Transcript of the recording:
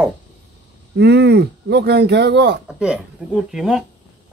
Lo keng ke go. Ate, tu ku chi mo.